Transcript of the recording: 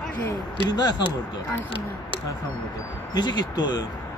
Xeyr. Birində Ayxan vurdu. Ayxan. Ayxan vurdu. Necə getdi oyun?